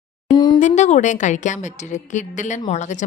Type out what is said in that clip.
എന്തിന്റെ കൂടെയും കഴിക്കാൻ പറ്റിയൊരു കിഡിലൻ മുളക്.